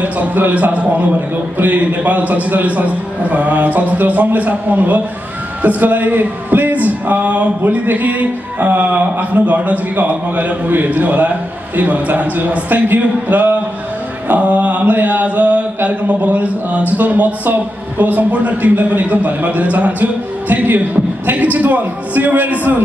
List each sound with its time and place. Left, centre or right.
0.0 s speech: right